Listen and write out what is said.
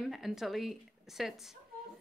Until he sits.